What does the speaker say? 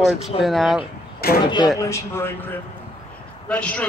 It's been out quite a bit. Appalachian Brewing Crib. Registration.